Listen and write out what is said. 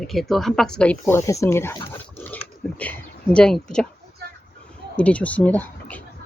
이렇게 또 한 박스가 입고가 됐습니다. 이렇게 굉장히 이쁘죠? 일이 좋습니다. 이렇게.